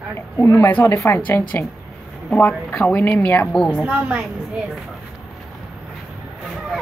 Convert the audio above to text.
Wonum a, ɛsɛ sɛ wɔde fa nkyɛnkyɛn na waka wei no amia bowl no. It's not mine, it's his.